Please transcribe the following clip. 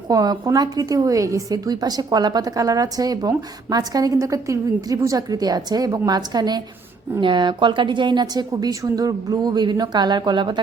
কোনাকৃতি হয়ে গেছে, দুই পাশে কলাপাতা কালার আছে এবং মাঝখানে কিন্তু একটা ত্রিভুজ আকৃতি আছে এবং মাঝখানে কলকা ডিজাইন আছে, খুবই সুন্দর ব্লু বিভিন্ন কালার কলাপাতা।